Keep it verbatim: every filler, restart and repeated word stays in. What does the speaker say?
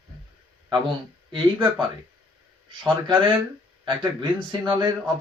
এবং এই ব্যাপারে সরকারের একটা গ্রিন সিগন্যালের।